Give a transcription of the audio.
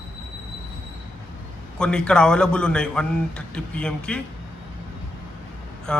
కొన్ని ఇక్కడ అవైలబుల్ ఉన్నాయి 1:30 PMకి.